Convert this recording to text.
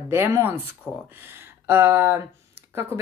Demonsko. Kako bi